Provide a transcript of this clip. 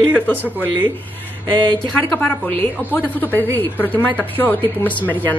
Τόσο πολύ. Και χάρηκα πάρα πολύ. Οπότε αφού το παιδί προτιμάει τα πιο τύπου μεσημεριανά,